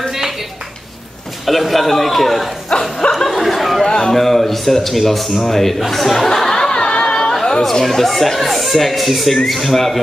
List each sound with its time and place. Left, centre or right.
1.4 s speech: centre
3.1 s a sound: centre
3.4 s chatter: centre
3.8 s speech: centre
5.5 s music: centre; by 7.1 s left
7.1 s chatter: centre
7.8 s speech: centre